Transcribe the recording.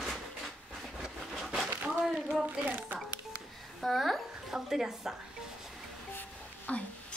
어이구, 엎드렸어. 어? 엎드렸어. 어이.